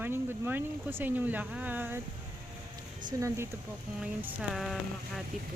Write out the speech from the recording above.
Morning, good morning po sa inyong lahat. So, nandito po ako ngayon sa Makati po.